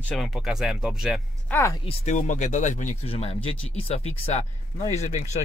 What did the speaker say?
Wam pokazałem dobrze. A i z tyłu mogę dodać, bo niektórzy mają dzieci, Isofixa, no i że